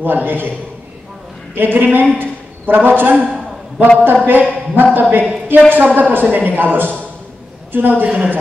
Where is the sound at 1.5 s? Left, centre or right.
Right.